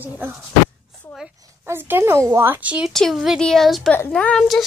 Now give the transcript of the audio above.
Video for. I was gonna watch YouTube videos, but now I'm just